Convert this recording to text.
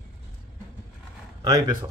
Aí, pessoal.